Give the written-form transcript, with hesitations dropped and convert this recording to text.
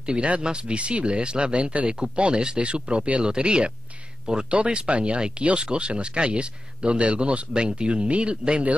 Actividad más visible es la venta de cupones de su propia lotería. Por toda España hay kioscos en las calles donde algunos 21.000 vendedores.